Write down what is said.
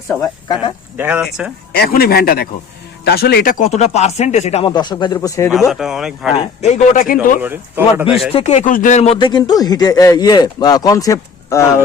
ভাই, কাকা দেখা যাচ্ছে। এখনই ভ্যানটা দেখো। তা আসলে এটা কতটা পার্সেন্টেজ এটা আমার দর্শক ভাইদের উপর ছেড়ে দেবো। মাজাটা অনেক ভারী। হ্যাঁ, এই গরুটা কিন্তু Double body। তলাটা তোমার 20 দেখাই। থেকে 21 দিনের মধ্যে কিন্তু হিটে ইয়ে কনসেপ্ট।